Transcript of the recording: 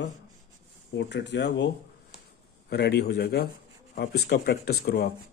Portrait जो है वो रेडी हो जाएगा। आप इसका प्रैक्टिस करो आप।